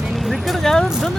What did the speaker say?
നിക്കട്ടെ, ഞാൻ ഇതൊന്ന്.